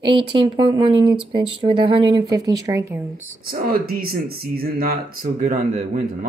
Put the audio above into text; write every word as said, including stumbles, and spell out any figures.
eighteen point one innings pitched with a hundred fifty strikeouts. So a decent season, not so good on the wins and